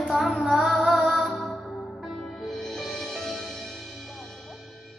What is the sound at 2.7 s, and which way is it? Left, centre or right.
Music, centre.